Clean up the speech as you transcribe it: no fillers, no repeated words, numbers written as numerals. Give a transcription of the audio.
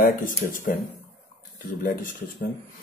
Black sketch pen. It is a black sketch pen.